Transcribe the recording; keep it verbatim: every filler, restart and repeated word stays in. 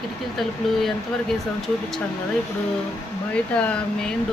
కిటికీల తలుపులు ఎంతవరకు వేసామో చూపించాను కదా. ఇప్పుడు బయట మెయిన్.